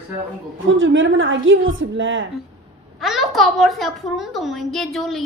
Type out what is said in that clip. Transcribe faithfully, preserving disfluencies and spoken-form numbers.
Khunju mer mana agi bo sible. Ano kobor se phurung tong ge joli.